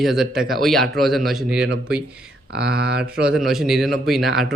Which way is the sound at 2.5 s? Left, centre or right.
Right.